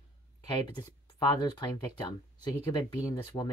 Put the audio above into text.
Okay, but this father is playing victim. So he could have been beating this woman.